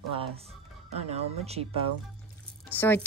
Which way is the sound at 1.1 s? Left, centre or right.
Centre.